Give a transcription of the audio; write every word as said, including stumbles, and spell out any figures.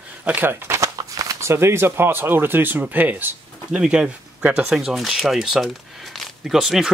Okay, so these are parts I ordered to do some repairs. Let me go grab the things I need to show you. So we've got some infrared.